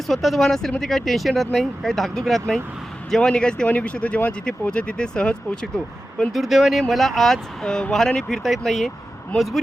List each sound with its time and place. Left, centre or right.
0.1 s speech: centre
3.1 s speech: centre
6.3 s speech: centre